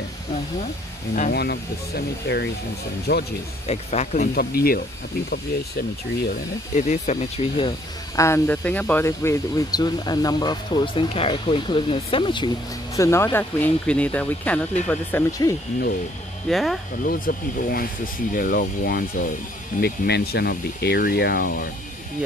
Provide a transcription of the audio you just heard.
In one of the cemeteries in St. George's. Exactly. On top of the hill. I think up here is Cemetery Hill, isn't it? It is Cemetery Hill. And the thing about it, we do a number of tours in Carriacou, including the cemetery. So now that we're in Grenada, we cannot leave for the cemetery. No. Yeah? But loads of people want to see their loved ones or make mention of the area or...